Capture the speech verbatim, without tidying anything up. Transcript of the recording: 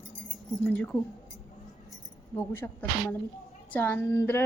खूप म्हणजे खूप. बघू शकता, तुम्हाला मी चांद्र.